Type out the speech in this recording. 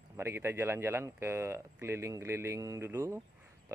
Mari kita jalan-jalan ke keliling-keliling dulu.